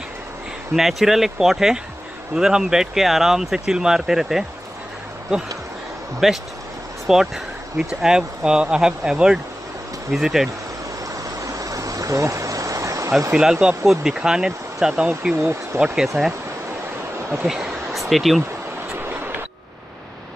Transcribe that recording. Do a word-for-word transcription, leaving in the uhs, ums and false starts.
Natural एक pot है, उधर हम बैठ के आराम से चिल मारते रहते हैं। तो best spot which I have I have ever visited. तो अभी फ़िलहाल तो आपको दिखाने चाहता हूँ कि वो स्पॉट कैसा है। Okay, stay tuned.